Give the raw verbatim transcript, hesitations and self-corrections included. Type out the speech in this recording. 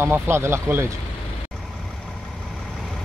Am aflat de la colegi.